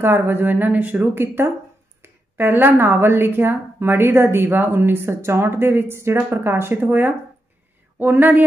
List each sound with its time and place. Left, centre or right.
0.0 s a woman's voice: right